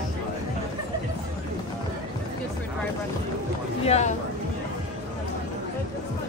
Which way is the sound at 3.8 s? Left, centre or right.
Left.